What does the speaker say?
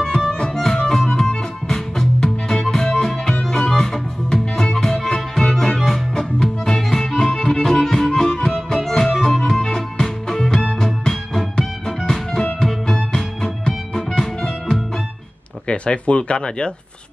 Oke, saya fullkan aja.